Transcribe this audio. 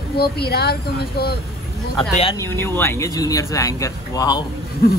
वो पी रहा और तुम उसको। अब तो यार न्यू न्यू वो आएंगे जूनियर से एंकर। वाओ।